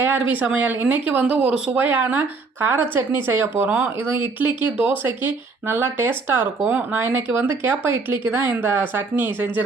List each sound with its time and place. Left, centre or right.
0.0 s speech: right
6.6 s speech: centre
6.9 s speech: right